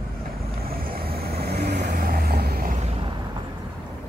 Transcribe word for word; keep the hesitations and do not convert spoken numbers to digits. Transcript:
(no speech)